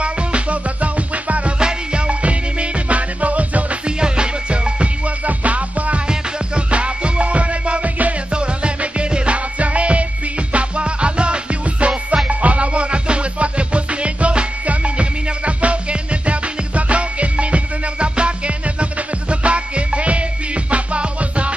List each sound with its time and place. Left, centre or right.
0.0 s music: right
1.6 s music: right
3.8 s music: right
6.0 s music: right